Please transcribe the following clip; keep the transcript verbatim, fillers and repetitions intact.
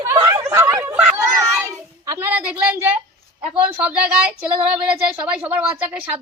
আপনারা দেখলেন যে এখন সব জায়গায় ছেলে ধরা বেড়েছে, সবাই সবার বাচ্চাকে।